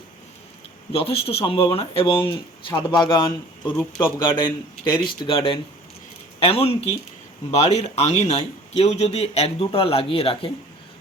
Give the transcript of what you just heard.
যথেষ্ট সম্ভাবনা। এবং ছাদ বাগান, রুফটপ গার্ডেন, টেরিস্ট গার্ডেন, এমনকি বাড়ির আঙিনায় কেউ যদি এক দুটো লাগিয়ে রাখে।